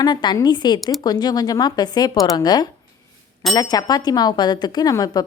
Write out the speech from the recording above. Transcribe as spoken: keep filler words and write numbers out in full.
தண்ணி சேர்த்து கொஞ்சம் கொஞ்சமாக பிசைய போகிறோங்க. நல்லா சப்பாத்தி மாவு பதத்துக்கு நம்ம இப்போ.